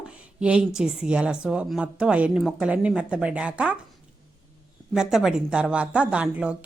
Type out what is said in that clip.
వేయించేసేయాలి. So మొత్తం అవన్నీ ముక్కలన్నీ మెత్తబడిన తర్వాత దాంట్లోకి.